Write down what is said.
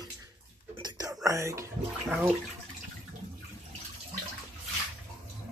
Take that rag out.